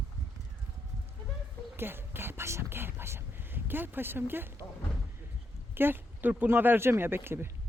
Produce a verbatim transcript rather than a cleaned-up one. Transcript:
Gel, gel paşam, gel paşam. Gel paşam, gel. Gel. Dur, buna vereceğim ya, bekle bir.